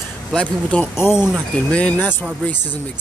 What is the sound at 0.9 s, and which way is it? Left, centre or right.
Speech, left.